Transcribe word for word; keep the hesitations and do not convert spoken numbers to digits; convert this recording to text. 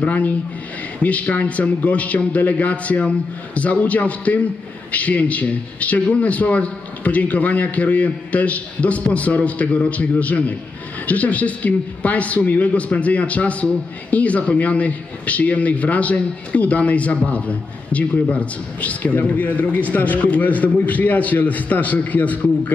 Zebrani, mieszkańcom, gościom, delegacjom za udział w tym święcie. Szczególne słowa podziękowania kieruję też do sponsorów tegorocznych dożynek. Życzę wszystkim Państwu miłego spędzenia czasu i niezapomnianych, przyjemnych wrażeń i udanej zabawy. Dziękuję bardzo. Wszystkiego dobrego. Ja mówię, drogi Staszku, bo jest to mój przyjaciel, Staszek Jaskółka.